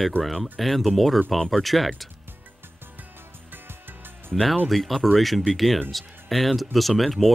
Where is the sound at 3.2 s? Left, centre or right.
Right.